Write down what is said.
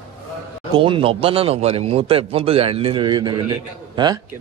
କଣ ନବା ନା ନବାନି, ମୁଁ ତ ଏପର୍ଯ୍ୟନ୍ତ ଜାଣିନି ନେବି ନେବିନି। ହାଁ।